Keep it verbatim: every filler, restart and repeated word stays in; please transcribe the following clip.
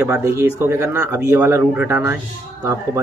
बाद देखिए इसको क्या करना, अब ये वाला रूट हटाना है तो आपको।